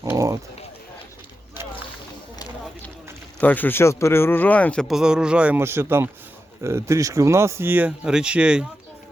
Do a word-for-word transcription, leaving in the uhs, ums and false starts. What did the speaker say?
От. Так що зараз перегружаємося, позагружаємо ще там е, трішки в нас є речей.